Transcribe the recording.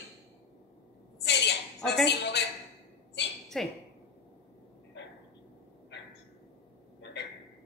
Seria, o sea, sin mover. ¿Sí? Sí. Perfecto.